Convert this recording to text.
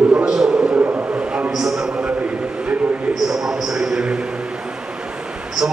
ಕಲಶವನ್ನು ಕೂಡ ನಾವು ಈ ಸಂದರ್ಭದಲ್ಲಿ ದೇವರಿಗೆ ಸಮರ್ಪಿಸಲಿದ್ದೇವೆ.